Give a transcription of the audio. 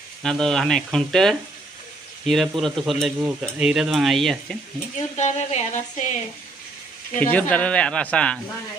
ᱚᱱᱟ ᱫᱚ ᱦᱟᱱᱮ ᱠᱷᱩᱱᱴᱟᱹ ᱦᱤᱨᱟᱹᱯᱩᱨ ᱟᱹᱛᱩ ᱠᱷᱚᱱ ᱞᱮ ᱟᱹᱜᱩ ᱟᱠᱟᱫ᱾ ᱦᱤᱨᱟᱹ ᱫᱚ ᱵᱟᱝᱟ, ᱤᱭᱟᱹ ᱪᱮᱫ? ᱠᱷᱤᱡᱩᱨ ᱫᱟᱨᱮ ᱨᱮᱭᱟᱜ ᱨᱟᱥᱮ᱾ ᱠᱷᱤᱡᱩᱨ ᱫᱟᱨᱮ ᱨᱮᱭᱟᱜ ᱨᱟᱥᱟ᱾